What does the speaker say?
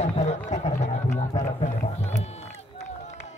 पकड़ बना दी यहाँ पर बल्लेबाजों ने।